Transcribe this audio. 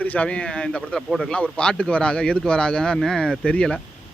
த்ரிஷாவையும் இந்த படத்தில் போட்டுருக்கலாம். ஒரு பாட்டுக்கு வராங்க, எதுக்கு வராங்கன்னு தெரியலை.